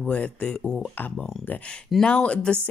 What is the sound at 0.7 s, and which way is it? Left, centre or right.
Speech, centre.